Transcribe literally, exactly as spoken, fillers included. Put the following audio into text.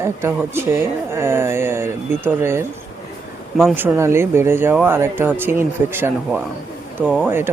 একটা হচ্ছে ভিতরের মাংসনালী বেড়ে যাওয়া, আর একটা হচ্ছে ইনফেকশন হওয়া। তো এটা।